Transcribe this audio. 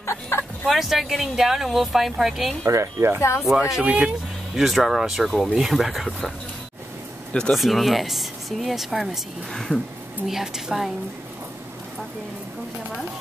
Want to start getting down and we'll find parking? Okay, yeah. Sounds well, actually, we could. You just drive around a circle, we'll meet you back out front. Just CVS. CVS Pharmacy. We have to find fucking, ¿cómo se llama?